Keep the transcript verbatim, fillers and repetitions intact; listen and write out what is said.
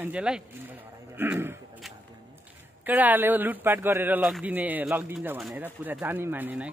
मान्छेलाई केटाहरूले लुटपाट गरेर लगिदिने लगिदिन्छ भनेर पुरा जानै मानेन।